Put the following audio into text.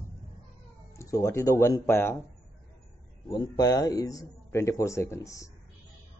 So what is the 1 paya? 1 paya is 24 seconds.